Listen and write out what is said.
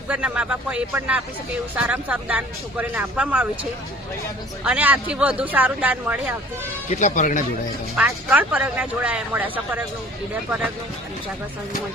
ઘરના મા બાપ હોય એ પણ ના આપી શકે એવું સારામાં સારું દાન છોકરીને આપવામાં આવ્યું છે અને આથી વધુ સારું દાન મળે આપવું. કેટલા પરગણા જોડાયા હતા? પાંચ, ત્રણ પરગના જોડાયા, મોડાસા પરગનું, ઈડર પરગનું અને જાગા.